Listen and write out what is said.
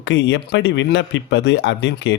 எப்படி விண்ணப்பிப்பது அப்படின்னு.